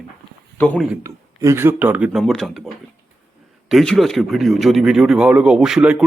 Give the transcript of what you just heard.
তখনই কিন্তু exact target number জানতে পারবেন। তো এই ছিল আজকের ভিডিও। যদি ভিডিওটি ভালো লাগে অবশ্যই লাইক।